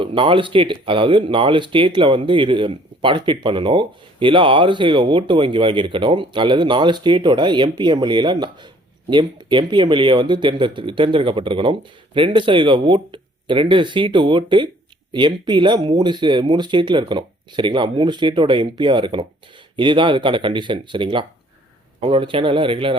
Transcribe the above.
நாலு ஸ்டேட், அதாவது நாலு ஸ்டேட்டில் வந்து பார்ட்டிசிபேட் பண்ணணும். இதில் 6% ஓட்டு வங்கி வாங்கியிருக்கணும். அல்லது நாலு ஸ்டேட்டோட எம்பி எம்எல்ஏல எம்பி எம்எல்ஏ வந்து தேர்ந்தெடுக்கப்பட்டிருக்கணும். 2% ஓட், ரெண்டு சீட்டு ஓட்டு எம்பியில் மூணு ஸ்டேட்டில் இருக்கணும், சரிங்களா? மூணு ஸ்டேட்டோட எம்பியாக இருக்கணும். இதுதான் அதுக்கான கண்டிஷன், சரிங்களா? அவங்களோட சேனலை ரெகுலராக.